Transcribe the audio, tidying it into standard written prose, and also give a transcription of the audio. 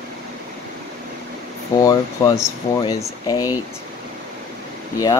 4 plus 4 is 8. Yep.